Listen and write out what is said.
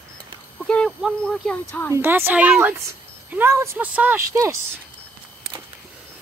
We'll get it one work at a time. That's how you. Now let's massage this.